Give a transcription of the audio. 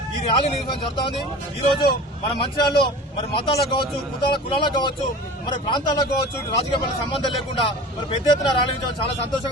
ఈ ర్యాలీ నిర్వహించడం జరుగుతుంది. ఈ రోజు మన మంచిర్యాలలో మరి మతాలకు కావచ్చు, కులాలకు కావచ్చు, మరి ప్రాంతాలకు కావచ్చు, ఇటు రాజకీయ పార్టీలకు సంబంధం లేకుండా మరి పెద్ద ఎత్తున ర్యాలీ చాలా సంతోషంగా.